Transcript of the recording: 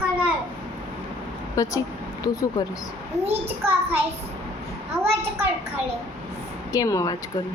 પછી તું શું કરીશ? હું હિંચકા ખાઈશ. અવાજ કર ખાલી. કેમ અવાજ કરું?